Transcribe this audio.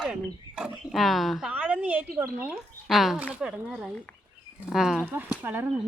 ആ. താഴെ ഏറ്റി കൊടുന്നു. വന്നപ്പോ ഇടങ്ങേറായി. ആ. വളരെ.